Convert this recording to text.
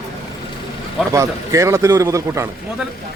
അപ്പൊ കേരളത്തിന് ഒരു മുതൽക്കൂട്ടാണ്. മുതൽ.